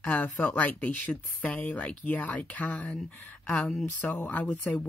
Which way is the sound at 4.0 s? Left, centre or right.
Left.